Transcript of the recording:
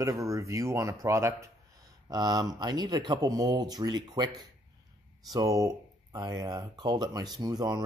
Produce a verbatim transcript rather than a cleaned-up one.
Bit of a review on a product. Um, I needed a couple molds really quick, so I uh, called up my Smooth On.